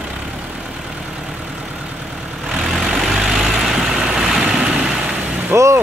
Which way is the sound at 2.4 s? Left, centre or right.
Centre.